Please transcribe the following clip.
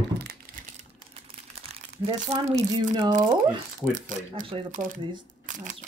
This one we do know. Is squid flavor. Actually, both of these.